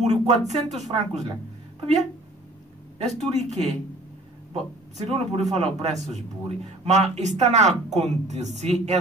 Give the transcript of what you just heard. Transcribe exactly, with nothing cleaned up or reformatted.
Buri quatrocentos francos lá. Pabia? Es tudo que bom, se não pode falar preços buri, mas está na acontecer.